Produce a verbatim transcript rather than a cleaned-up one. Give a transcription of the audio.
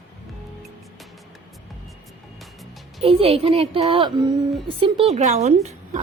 এই যে এখানে একটা সিম্পল গ্রাউন্ড।